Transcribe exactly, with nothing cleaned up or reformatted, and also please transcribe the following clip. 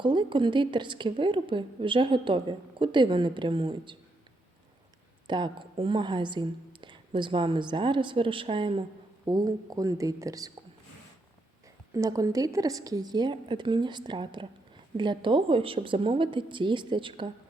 Коли кондитерські вироби вже готові, куди вони прямують? Так, у магазин. Ми з вами зараз вирушаємо у кондитерську. На кондитерській є адміністратор для того, щоб замовити тістечка.